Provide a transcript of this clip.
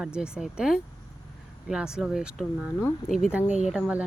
Cut చేసి అయితే గ్లాస్లో వేస్తున్నాను. ఈ విధంగా వేయడం వల్ల.